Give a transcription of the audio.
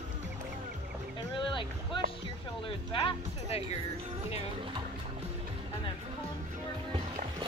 And really like push your shoulders back so that you're, you know, and then pull them forward.